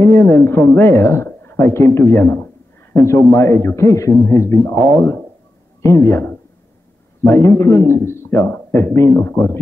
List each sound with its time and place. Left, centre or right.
0.1 s speech: left
2.9 s a man's voice: left